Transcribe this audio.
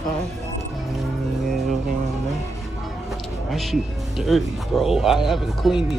My shoes are dirty, bro. I haven't cleaned these.